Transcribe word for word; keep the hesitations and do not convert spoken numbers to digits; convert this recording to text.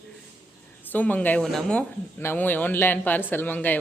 શું મંગાવ્યું નમો? નમોએ online parcel મંગાવ્યું.